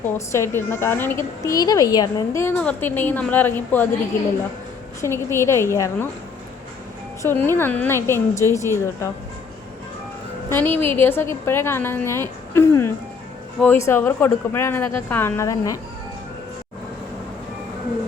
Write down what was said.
പോസ്റ്റായിട്ടിരുന്നു. കാരണം എനിക്ക് തീരെ വയ്യായിരുന്നു. എന്തെങ്കിലും നിവർത്തിയിട്ടുണ്ടെങ്കിൽ നമ്മൾ ഇറങ്ങി പോകാതിരിക്കില്ലല്ലോ. പക്ഷെ എനിക്ക് തീരെ വയ്യായിരുന്നു. പക്ഷെ ഉണ്ണി നന്നായിട്ട് എൻജോയ് ചെയ്തു കേട്ടോ. ഞാൻ ഈ വീഡിയോസൊക്കെ ഇപ്പോഴേ കാണാൻ, ഞാൻ വോയിസ് ഓവർ കൊടുക്കുമ്പോഴാണ് ഇതൊക്കെ കാണുന്നത് തന്നെ.